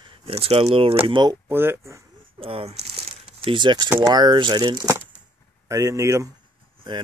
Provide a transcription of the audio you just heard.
And it's got a little remote with it. These extra wires, I didn't need them. And